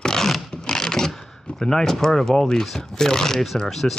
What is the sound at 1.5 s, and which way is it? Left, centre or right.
Speech, centre.